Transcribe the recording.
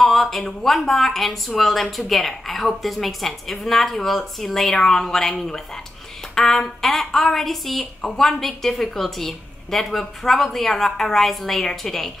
All in one bar and swirl them together. I hope this makes sense. If not, you will see later on what I mean with that. And I already see one big difficulty that will probably arise later today.